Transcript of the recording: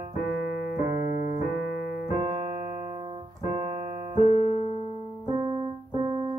(no speech)